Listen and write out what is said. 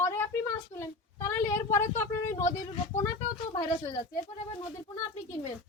পরে আপনি মাছ তুলেন, তা নাহলে এরপরে তো আপনার ওই নদীর পোনাতেও তো ভাইরাস হয়ে যাচ্ছে। এরপরে আবার নদীর পোনা আপনি কিনবেন।